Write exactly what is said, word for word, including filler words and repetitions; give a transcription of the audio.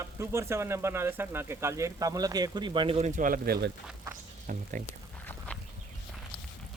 Two four seven number నాదే sir, నాకు call చేయరు. తమ్ముళ్ళకి ఎక్కువ ఈ బండి గురించి వాళ్ళకి తెలియదు అన్న. Thank you.